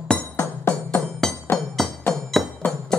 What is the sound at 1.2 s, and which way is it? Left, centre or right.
Music, centre.